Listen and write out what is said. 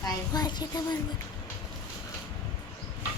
काय? वाचता बरोबर.